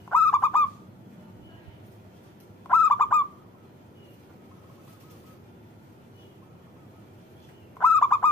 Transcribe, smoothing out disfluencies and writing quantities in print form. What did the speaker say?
(no speech)